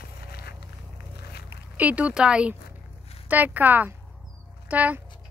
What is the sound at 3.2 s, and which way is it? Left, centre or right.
Speech, right.